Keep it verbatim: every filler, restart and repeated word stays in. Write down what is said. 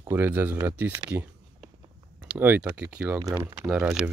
Kukurydzę z Vratiski. No i taki kilogram na razie.